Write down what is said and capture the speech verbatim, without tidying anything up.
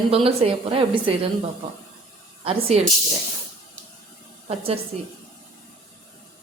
வெண்பொங்கல் செய்ய போகிறேன். எப்படி செய்கிறேன்னு பார்ப்போம். அரிசி எடுத்துக்கிறேன், பச்சரிசி.